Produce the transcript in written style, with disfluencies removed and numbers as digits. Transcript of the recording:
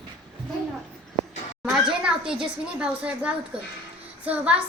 धन्यवाद. माझे नाव तेजस्विनी भाऊसाहेब गारुटकर. सहवास.